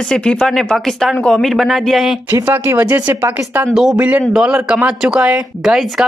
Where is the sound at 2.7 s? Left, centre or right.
Right.